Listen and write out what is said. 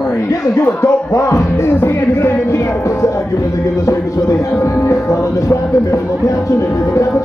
Giving you a dope rhyme. Is inadequate to accurately illustrate what's really happening here. Calling this rapping, miracle caption, everything.